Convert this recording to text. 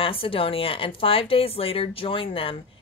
Macedonia and 5 days later joined them.